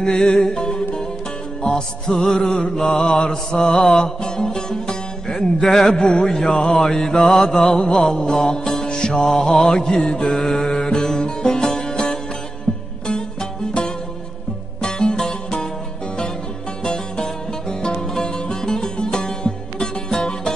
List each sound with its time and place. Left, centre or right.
0.0 s music: left
6.2 s a sound: centre
6.5 s music: left
10.4 s mantra: centre
10.7 s music: left
16.8 s music: left